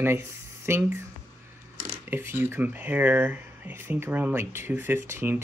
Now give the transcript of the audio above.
And I think if you compare, I think around like 215,